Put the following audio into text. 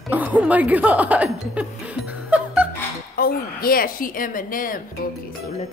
Oh my god. Oh yeah, she Eminem. Okay, so let's